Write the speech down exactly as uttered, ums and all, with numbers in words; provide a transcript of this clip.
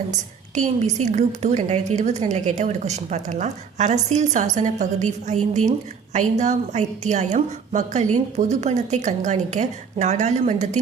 TNPSC group two ரெண்டாயிரத்தி இருபத்தி ரெண்டில் கேட்ட ஒரு கொஷின் பார்த்தரலாம். அரசியல் சாசன பகுதி ஐந்தின் ஐந்தாம் அத்தியாயம் மக்களின் பொது பணத்தை கண்காணிக்க நாடாளுமன்றத்தின்.